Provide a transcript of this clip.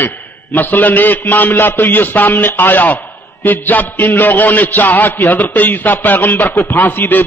मसलन एक मामला तो ये सामने आया कि जब इन लोगों ने चाहा कि हजरत ईसा पैगंबर को फांसी दे।